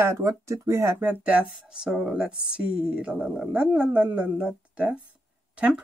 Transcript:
What did we have? We had death. So let's see. Death.